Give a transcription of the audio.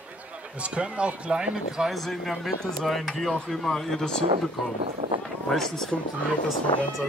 Es können auch kleine Kreise in der Mitte sein, wie auch immer ihr das hinbekommt. Meistens funktioniert das von ganz alleine.